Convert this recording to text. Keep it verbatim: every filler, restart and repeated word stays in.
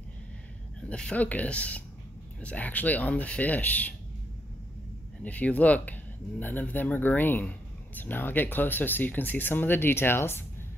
And the focus is actually on the fish. And if you look, none of them are green. So now I'll get closer so you can see some of the details.